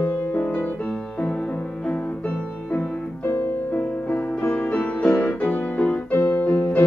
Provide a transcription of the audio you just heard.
(no speech)